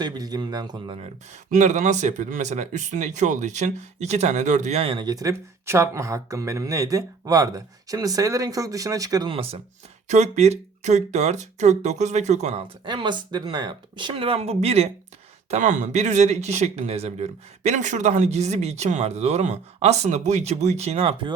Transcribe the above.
Bilgimden kullanıyorum. Bunları da nasıl yapıyordum? Mesela üstünde 2 olduğu için 2 tane 4'ü yan yana getirip çarpma hakkım benim neydi? Vardı. Şimdi sayıların kök dışına çıkarılması. Kök 1, kök 4, kök 9 ve kök 16. En basitlerinden yaptım. Şimdi ben bu 1'i, tamam mı? 1 üzeri 2 şeklinde yazabiliyorum. Benim şurada hani gizli bir 2'm vardı, doğru mu? Aslında bu 2 bu 2'yi ne yapıyor?